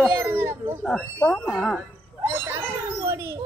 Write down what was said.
போமா.